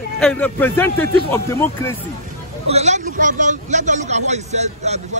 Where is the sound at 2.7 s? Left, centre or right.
Right.